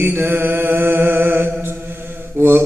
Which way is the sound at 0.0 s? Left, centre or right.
Right.